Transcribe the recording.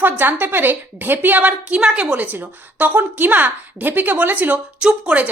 জানতে পেরে ঢেপি আবার কিমাকে বলেছিল, তখন কিমা ঢেপিকে বলেছিল চুপ করে যা।